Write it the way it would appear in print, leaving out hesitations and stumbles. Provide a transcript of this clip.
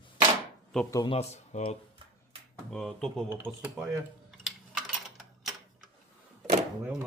Тобто в нас топливо поступає, але у